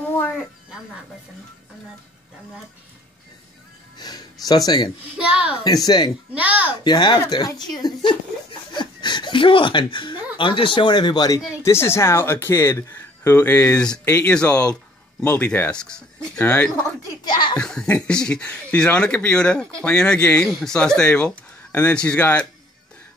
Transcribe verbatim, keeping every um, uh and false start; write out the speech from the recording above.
More. I'm not listening. I'm not. I'm not. Start singing. No. Sing. No. You have to. Punch you in the Come on. No. I'm just showing everybody. This is how a kid who is eight years old multitasks. All right? Multitask. she, she's on a computer playing her game, Star Stable, and then she's got